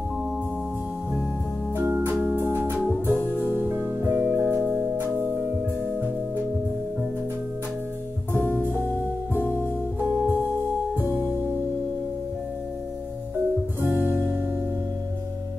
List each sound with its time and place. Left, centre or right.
1.8 s organ: right
2.2 s music: right
2.9 s music: left
3.3 s music: right
4.6 s organ: centre
4.8 s music: right
8.5 s music: right
13.7 s music: right